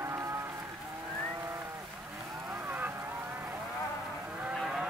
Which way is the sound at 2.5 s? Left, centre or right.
Right.